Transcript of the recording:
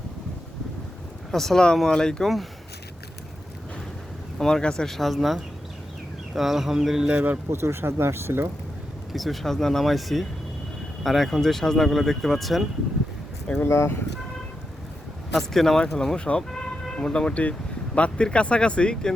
আসসালামু আলাইকুম। আমার কাছে সাজনা, তো আলহামদুলিল্লাহ এবার প্রচুর সাজনা আসছিল, কিছু সাজনা নামাইছি। আর এখন যে সাজনাগুলো দেখতে পাচ্ছেন এগুলা আজকে নামাই ফেলামো সব, মোটামুটি বাত্তির কাছাকাছি।